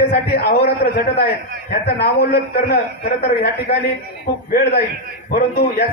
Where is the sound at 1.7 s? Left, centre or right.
Left.